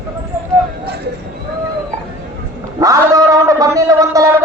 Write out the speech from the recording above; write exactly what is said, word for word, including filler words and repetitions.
నాలుగవ రౌండ్ పన్నెండు వందల.